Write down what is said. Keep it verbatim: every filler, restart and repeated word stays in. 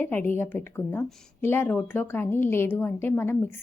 రెడీగా పెట్టుకుందాం. ఇలా రోట్లో కానీ లేదు అంటే మనం మిక్సీ.